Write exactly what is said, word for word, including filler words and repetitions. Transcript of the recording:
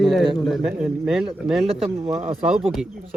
മേലത്തെ സ്ലാബ് പൊക്കി.